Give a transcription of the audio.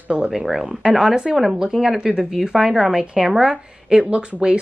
The living room. And honestly, when I'm looking at it through the viewfinder on my camera, it looks way